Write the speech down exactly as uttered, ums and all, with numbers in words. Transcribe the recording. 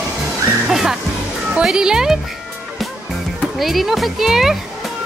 Vond je die leuk? Wil je die nog een keer?